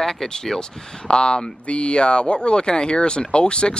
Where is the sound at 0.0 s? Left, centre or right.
Centre.